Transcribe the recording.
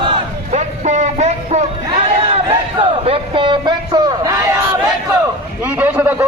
ಬೇಕೇ ಬೇಕು, ಬೇಕೇ ಬೇಕು. ಈ ದೇಶದ.